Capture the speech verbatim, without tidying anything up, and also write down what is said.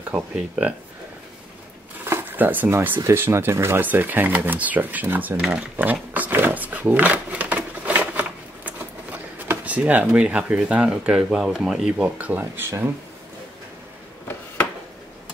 Copy, but that's a nice addition. I didn't realise they came with instructions in that box, but that's cool. So yeah, I'm really happy with that. It'll go well with my Ewok collection.